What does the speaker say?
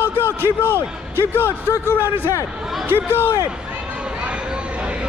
Go, keep rolling. Keep going. Circle around his head. Keep going.